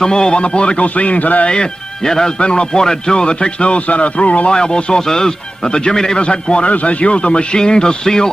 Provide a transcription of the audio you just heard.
To move on the political scene today. It has been reported to the Tix News Center through reliable sources that the Jimmy Davis headquarters has used a machine to seal